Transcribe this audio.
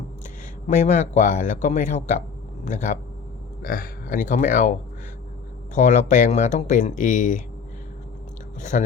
ไม่มากกว่าแล้วก็ไม่เท่ากับนะครับ อ่ะอันนี้เขาไม่เอา พอเราแปลงมาต้องเป็น a สัญ